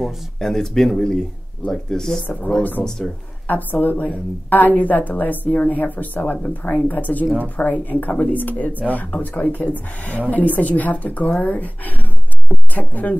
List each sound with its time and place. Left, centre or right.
0.0 s speech: centre
3.4 s a woman's voice: left